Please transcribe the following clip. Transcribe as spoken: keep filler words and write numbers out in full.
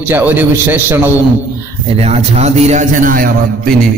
ഒരു വിശേഷണവും രാജാധിരാജനായ റബ്ബിന്.